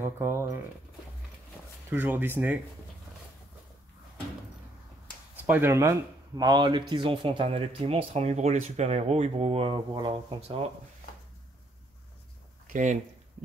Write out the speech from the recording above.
هكا، toujours Disney، Spider-Man مع les petits enfants تاعنا، les petits monstres، راهم يبغوا les super-héros، يبغوا voilà comme ça. كاين.